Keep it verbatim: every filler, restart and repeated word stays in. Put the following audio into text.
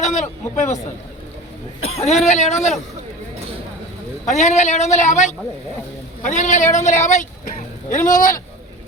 వందలు ముప్పై బస్తాలు. పదిహేను వేల ఏడు వందలు, పదిహేను వేల ఏడు వందల యాభై, పదిహేను వేల ఏడు వందల యాభై, ఎనిమిది వందలు.